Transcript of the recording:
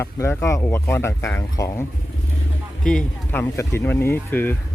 แล้วก็อุปกรณ์ต่างๆของ ที่ทำกฐินวันนี้คือ